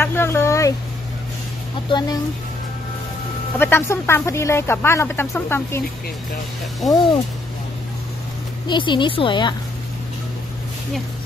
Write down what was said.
เลือกเลย เอาตัวหนึ่งเอาไปตำส้มตำพอดีเลยกลับบ้านเราไปตำส้มตำกิน โอ้ นี่สีนี้สวยอะ่ะ เนี่ย